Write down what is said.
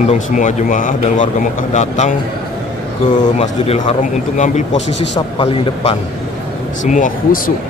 Semua jemaah dan warga Mekah datang ke Masjidil Haram untuk ngambil posisi saf paling depan. Semua khusyuk.